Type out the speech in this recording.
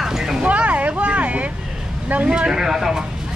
我的，两份。你还没拿到吗？